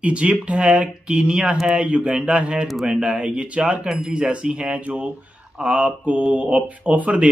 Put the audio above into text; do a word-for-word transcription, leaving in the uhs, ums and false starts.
Egypt है, Kenya है, Uganda है, रुवांडा है। ये चार कंट्रीज ऐसी हैं जो आपको ऑफर दे।